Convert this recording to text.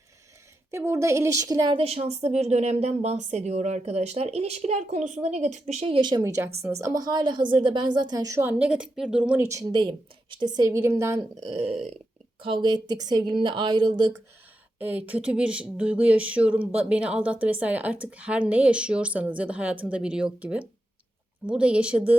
Ve burada ilişkilerde şanslı bir dönemden bahsediyor arkadaşlar. İlişkiler konusunda negatif bir şey yaşamayacaksınız. Ama hala hazırda ben zaten şu an negatif bir durumun içindeyim. İşte sevgilimden kavga ettik, sevgilimle ayrıldık, kötü bir duygu yaşıyorum, beni aldattı vesaire. Artık her ne yaşıyorsanız ya da hayatımda biri yok gibi. Burada yaşadığınız